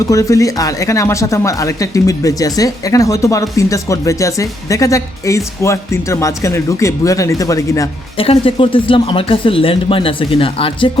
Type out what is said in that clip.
করে ফেলি। আর এখানে আমার সাথে আমার আরেকটা টিমমেট বেঁচে আছে। এখানে হয়তো আরো তিনটা স্কোয়াড বেঁচে আছে। দেখা যাক এই স্কোয়াড তিনটার মাঝখানে ঢুকে বুয়াটা নিতে পারে কিনা। এখানে চেক করতেছিলাম আমার কাছে ল্যান্ডমাইন আছে কিনা, আর চেক।